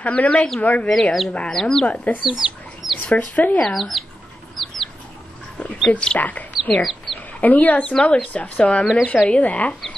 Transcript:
I'm going to make more videos about him, but this is his first video. Good Speck here. And he does some other stuff, so I'm going to show you that.